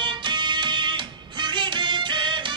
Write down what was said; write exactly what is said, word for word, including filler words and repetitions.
振り抜け。